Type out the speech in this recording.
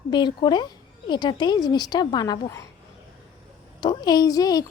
বের করে এটাতেই জিনিসটা বানাবো। তো এই যে এই।